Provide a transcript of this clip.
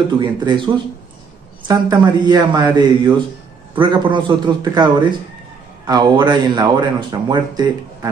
De tu vientre Jesús. Santa María, Madre de Dios, ruega por nosotros pecadores, ahora y en la hora de nuestra muerte.